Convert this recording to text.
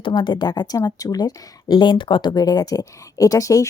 তোমাদের দেখাচ্ছি আমার চুলের লেন্থ কত বেড়ে গেছে। এটা সেই।